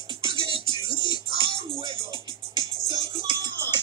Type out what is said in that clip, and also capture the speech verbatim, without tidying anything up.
We're gonna do the arm wiggle. So come on.